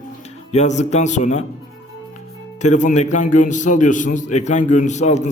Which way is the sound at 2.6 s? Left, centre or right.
Left.